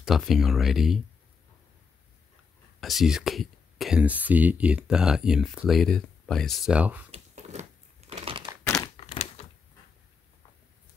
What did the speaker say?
Stuffing already. As you can see, it inflated by itself.